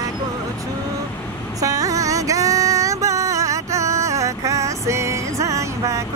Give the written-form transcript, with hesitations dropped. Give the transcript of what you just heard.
छु, छाँगाबाट खसे झैँ भएको।